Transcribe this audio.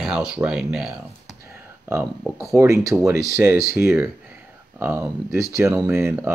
House right now. According to what it says here, this gentleman,